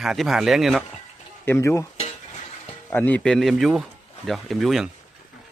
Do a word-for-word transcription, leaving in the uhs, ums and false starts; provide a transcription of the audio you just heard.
หาที่ผ่านแรงเนี่ยเนาะ M U อันนี้เป็น M U เดี๋ยว M U อย่าง